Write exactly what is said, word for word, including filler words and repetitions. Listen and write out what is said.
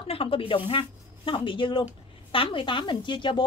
Nó không có bị đùng ha, nó không bị dư luôn. tám mươi tám mình chia cho bốn.